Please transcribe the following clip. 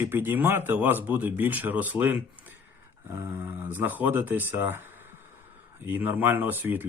Підіймати, у вас буде більше рослин знаходитися і нормально освітлювати.